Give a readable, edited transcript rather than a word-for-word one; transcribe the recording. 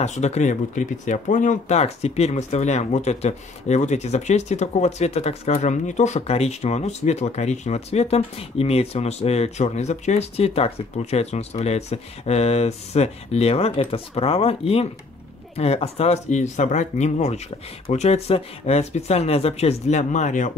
Сюда крылья будут крепиться, я понял. Так, теперь мы вставляем вот эти запчасти такого цвета, так скажем, не то что коричневого, но светло-коричневого цвета. Имеется у нас черные запчасти. Так, это получается, он вставляется слева, это справа, и осталось и собрать немножечко. Получается, специальная запчасть для Марио.